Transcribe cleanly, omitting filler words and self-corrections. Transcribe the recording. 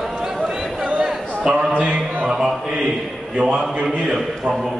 Starting on mat A, Yoan Georgiev from